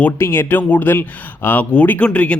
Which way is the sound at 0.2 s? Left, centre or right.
Left.